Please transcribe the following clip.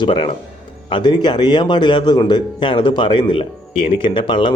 പറയണം. അതെനിക്ക് അറിയാൻ പാടില്ലാത്തത് കൊണ്ട് ഞാനത് പറയുന്നില്ല. എനിക്കെന്റെ പള്ളം.